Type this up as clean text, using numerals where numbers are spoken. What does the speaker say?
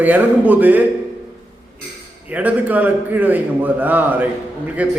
இறங்கும்போது இடது காலை கீழே வைங்க முதல்ல. ரைட், உங்களுக்கே.